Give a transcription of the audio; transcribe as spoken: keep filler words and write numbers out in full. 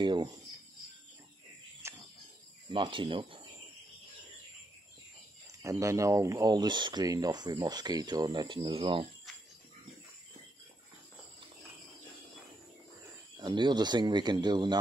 Matting up, and then all, all this screened off with mosquito netting as well. And the other thing we can do now.